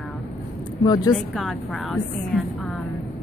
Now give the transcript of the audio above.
Well, just make God proud, and.